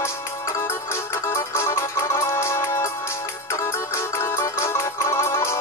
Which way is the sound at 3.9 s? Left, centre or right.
Left.